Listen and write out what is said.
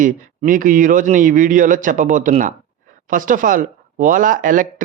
మీకు ఈ రోజున ఈ వీడియోలో చెప్పబోతున్నా. First of all, Ola electric.